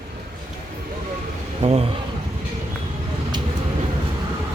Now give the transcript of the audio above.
아.